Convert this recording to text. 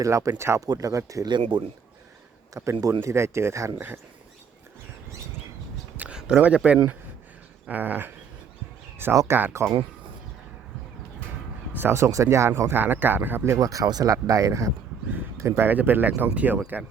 เราเป็นชาวพุทธแล้วก็ถือเรื่องบุญ ก็เป็นบุญที่ได้เจอท่านนะฮะ ตรงนั้นก็จะเป็น เสาอากาศของ เสาส่งสัญญาณของฐานอากาศนะครับ เรียกว่าเขาสลัดไดนะครับ ขึ้นไปก็จะเป็นแหล่งท่องเที่ยวเหมือนกัน